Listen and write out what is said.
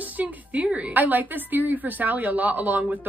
Interesting theory. I like this theory for Sally a lot, along with the